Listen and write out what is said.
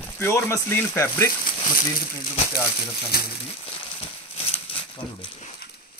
Pure muslin fabric, muslin के print दुपट्टे art.